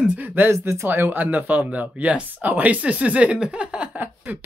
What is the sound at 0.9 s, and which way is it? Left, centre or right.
Speech, right.